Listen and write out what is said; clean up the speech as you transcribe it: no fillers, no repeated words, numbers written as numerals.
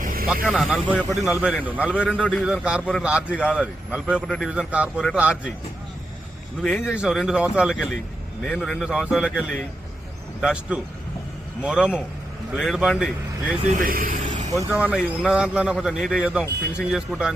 పక్కన 41, 42, 42 division corporator RG కాదు అది, 41 division corporator RG. నువ్వేం చేసినావు 2 సంవత్సరాలకెళ్ళి? నేను 2 సంవత్సరాలకెళ్ళి డస్టు, మొరము, బ్లేడ్ బండి, జేసీబీ కొంచెం అన్న ఉన్న దాంట్లో కొంచెం నీట్గా చేద్దాం, ఫినిషింగ్ చేసుకుంటా అని.